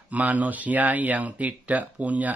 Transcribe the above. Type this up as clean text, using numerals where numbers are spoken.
Manusia yang tidak punya